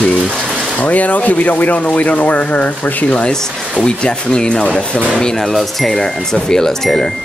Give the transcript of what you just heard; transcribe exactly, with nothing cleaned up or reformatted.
Oh yeah, no, okay. We don't, we don't know, we don't know where her, where she lies. But we definitely know that Philomena loves Taylor and Sophia loves Taylor.